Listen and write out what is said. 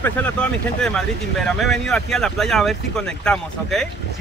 Especial a toda mi gente de Madrid Timbera. Me he venido aquí a la playa a ver si conectamos, ¿ok?